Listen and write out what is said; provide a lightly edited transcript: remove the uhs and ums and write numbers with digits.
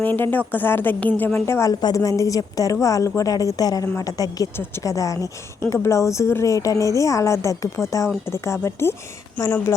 ఏంటంటే ఒక్కసారి తగ్గించామంటే వాళ్ళు 10 మందికి చెప్తారు, వాళ్ళు కూడా అడుగుతారనమాట తగ్గించవచ్చు కదా అని. ఇంకా బ్లౌజ్ రేట్ అనేది అలా తగ్గిపోతూ ఉంటుంది. కాబట్టి మనం.